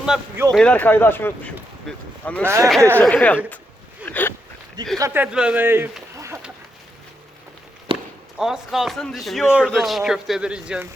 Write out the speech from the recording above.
Bunlar yok. Beyler, kaydı açmayı unutmuşum. Ananı Şaka yaptım. Dikkat et bebeğim. Az kalsın düşüyordu. Şimdi şurada çiğ köfteleri yiyeceğim.